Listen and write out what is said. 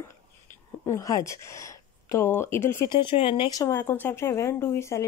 हज। तो ईद उल फितर जो है, नेक्स्ट हमारा कॉन्सेप्ट है, when do we celebrate।